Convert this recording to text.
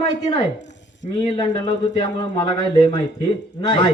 माहिती नाही. मी लंडनला होतो, त्यामुळे मला काय लय माहिती नाही.